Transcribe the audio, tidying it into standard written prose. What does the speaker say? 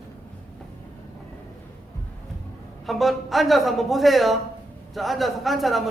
한번 앉아서 한번 보세요. 자, 앉아서 관찰 한번.